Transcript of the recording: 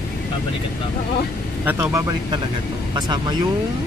Babalik at babalik. Oo. Ito, babalik talaga to. Kasama yung